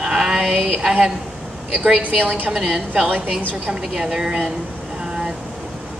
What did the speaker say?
I had a great feeling coming in, felt like things were coming together, and